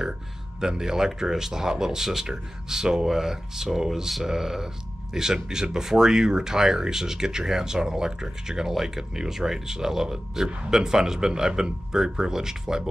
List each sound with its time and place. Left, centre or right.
0.6 s speech: centre